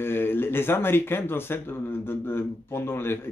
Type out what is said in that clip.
Les Américains pendant les